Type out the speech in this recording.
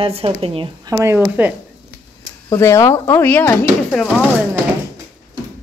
Dad's helping you. How many will fit? Will they all? Oh yeah, he can fit them all in there.